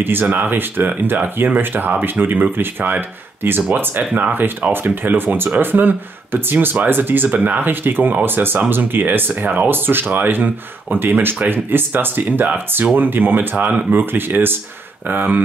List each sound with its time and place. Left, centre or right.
0.0 s speech: right